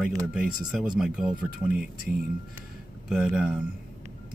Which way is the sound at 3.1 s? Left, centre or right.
Centre.